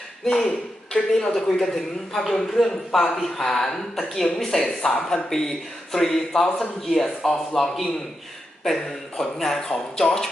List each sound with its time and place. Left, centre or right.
0.3 s a man's voice: centre